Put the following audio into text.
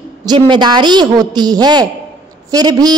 जिम्मेदारी होती है। फिर भी।